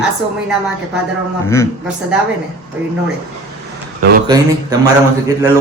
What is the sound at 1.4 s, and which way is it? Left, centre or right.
Speech, centre.